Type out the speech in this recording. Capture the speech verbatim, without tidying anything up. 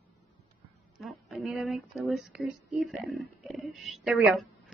Oh, I need to make the whiskers even-ish. There we go.